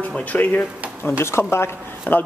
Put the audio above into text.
To my tray here and just come back and I'll